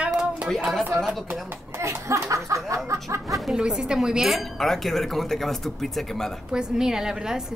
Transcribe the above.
Oye, al rato quedamos. Lo hiciste muy bien. Ahora quiero ver cómo te acabas tu pizza quemada. Pues mira, la verdad es que